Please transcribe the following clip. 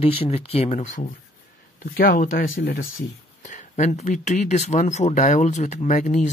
With KMnO4 तो क्या होता है इसे, let us see. When we treat this 1,4 diols with manganese.